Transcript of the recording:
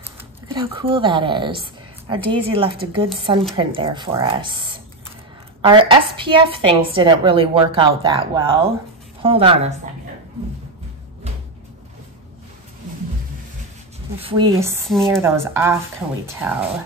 Look at how cool that is. Our daisy left a good sunprint there for us. Our SPF things didn't really work out that well. Hold on a second. If we smear those off, can we tell?